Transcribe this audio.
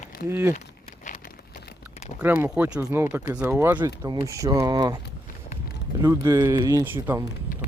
І окремо хочу знов таки зауважити, тому що люди інші там.